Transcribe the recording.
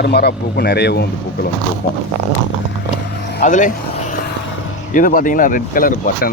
மாறாக பூக்கும், நிறையவும் வந்து பூக்கள் வந்து பூக்கும். அதில் இது பார்த்தீங்கன்னா red colour button.